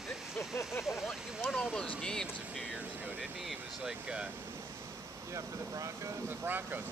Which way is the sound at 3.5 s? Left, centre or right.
Centre.